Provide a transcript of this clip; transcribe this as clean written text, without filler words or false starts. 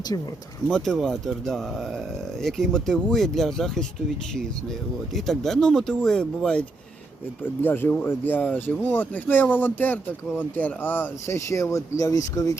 Мотиватор. Мотиватор, да, який мотивує для захисту вітчизни. От, і так далі. Ну, мотивує, буває, для животних. Ну, я волонтер, так волонтер, а це ще от для військовиків.